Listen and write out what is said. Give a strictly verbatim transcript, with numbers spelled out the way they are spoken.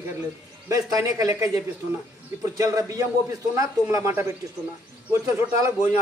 లేదు. బెస్ట్ అనేక లెక్క చేపిస్తున్నా. ఇప్పుడు చిల్లర బియ్యం పోపిస్తున్నా, తుమ్మల మంట పెట్టిస్తున్నా, వచ్చే చుట్టాలకు భోజనాలు.